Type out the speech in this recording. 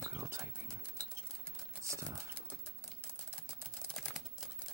Good old typing stuff.